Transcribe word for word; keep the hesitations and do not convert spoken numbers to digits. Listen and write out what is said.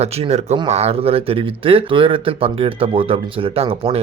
கட்சியினருக்கும் ஆறுதலை தெரிவித்து துயரத்தில் பங்கேற்ற போது அப்படின்னு சொல்லிட்டு அங்க போன.